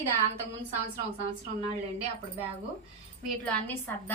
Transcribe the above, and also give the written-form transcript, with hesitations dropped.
ఇది అంతకుముందు సంవత్సరం ఒక సంవత్సరం ఉన్నాళ్ళండి అప్పుడు బ్యాగు. వీటిలో అన్ని సర్దా.